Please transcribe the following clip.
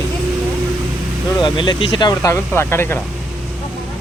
చూడు, మెల్లి తీసేటప్పుడు తగులుతుంది అక్కడిక్కడ.